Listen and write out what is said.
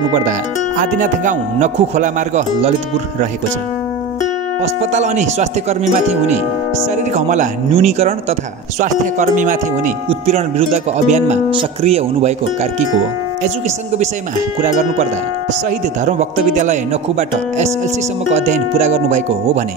पर्दा आदिनाथ गाउँ नखु खोला मार्ग ललितपुर रहेको छ। अस्पताल अनि स्वास्थ्यकर्मीमाथि हुने शारीरिक हमला न्यूनीकरण तथा स्वास्थ्यकर्मीमाथि हुने उत्पीडन विरुद्धको अभियानमा सक्रिय हुनुभएको कार्कीको हो। एजुकेसनको विषयमा कुरा गर्नुपर्दा शहीद धर्मभक्त विद्यालय नखुबाट एसएलसी सम्मको अध्ययन पुरा गर्नुभएको हो भने।